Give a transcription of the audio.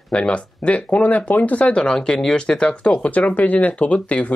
なります。で、このね、ポイントサイトの案件利用していただくと、こちらのページにね、飛ぶっていう風